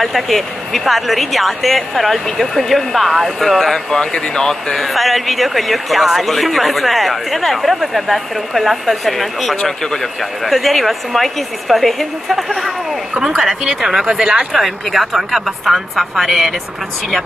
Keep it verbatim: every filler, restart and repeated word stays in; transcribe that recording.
Volta che vi parlo ridiate, farò il video con gli occhiali. Tutto il tempo, anche di notte. Farò il video con gli occhiali, ma smetti. Vabbè, però potrebbe essere un collasso alternativo. Sì, lo faccio anch'io con gli occhiali, dai. Così arriva su Moiki e si spaventa. Comunque alla fine tra una cosa e l'altra ho impiegato anche abbastanza a fare le sopracciglia.